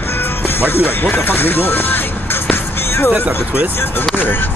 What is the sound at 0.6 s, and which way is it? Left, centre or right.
Speech, left.